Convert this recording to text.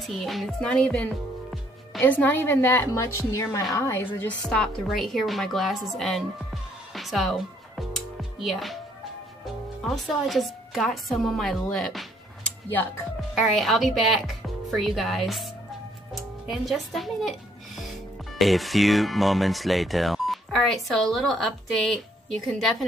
And it's not even that much near my eyes. I just stopped right here where my glasses end. So, yeah. Also, I just got some on my lip. Yuck. Alright, I'll be back for you guys in just a minute. A few moments later. Alright, so a little update. You can definitely